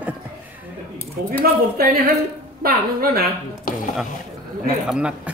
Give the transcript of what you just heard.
ผมคิดว่าผมใส่ในหั้นบาทนึงแล้วนะ เออ เอา น้ำหนัก